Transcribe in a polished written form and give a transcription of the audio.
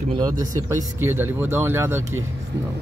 Melhor descer pra esquerda ali, vou dar uma olhada aqui. Senão.